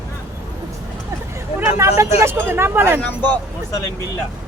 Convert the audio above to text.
ওনার নামটা জিজ্ঞেস করতে, নাম বলেন। মোরসালিন বিল্লাহ।